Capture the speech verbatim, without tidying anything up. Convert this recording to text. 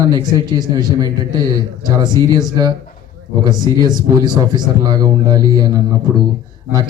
నన్ను ఎక్సైట్ చేసిన విషయం ఏంటంటే, చాలా సీరియస్గా ఒక serious police officer లాగా ఉండాలి అని అన్నప్పుడు నాకు.